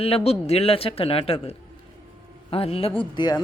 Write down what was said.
നല്ല ബുദ്ധിയുള്ള ചെക്കനാട്ടത്, നല്ല ബുദ്ധിയാണ്.